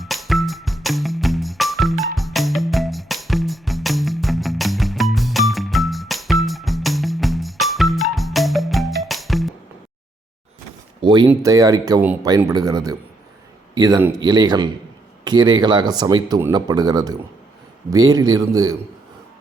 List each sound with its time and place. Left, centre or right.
0.0 s music: centre
11.0 s a sound: centre
11.3 s speech: centre